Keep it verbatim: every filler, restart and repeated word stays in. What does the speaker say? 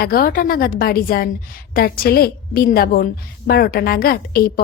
এগারোটা নাগাদ বাড়ি যান। তার ছেলে বৃন্দাবন। বারোটা নাগাদ এই।